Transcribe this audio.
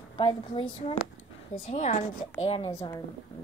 By the policeman, his hands and his arm.